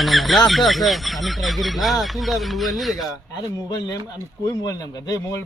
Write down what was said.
না, আছে আছে। আমি ট্রাই করি। না, তুমি মোবাইল নিবে গা। আরে মোবাইল নেম, আমি কই মোবাইল নেম দে মোবাইল।